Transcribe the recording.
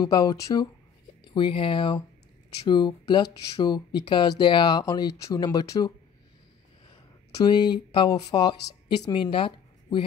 2 power 2, we have 2 plus 2 because there are only 2 number 2. 3 power 4, it means that we